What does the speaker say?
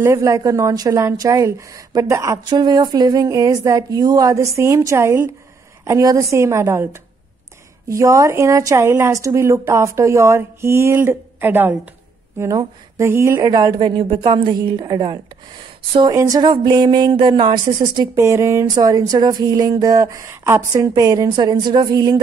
Live like a nonchalant child. But the actual way of living is that you are the same child and you're the same adult. Your inner child has to be looked after your healed adult. You know, the healed adult when you become the healed adult. So instead of blaming the narcissistic parents, or instead of healing the absent parents, or instead of healing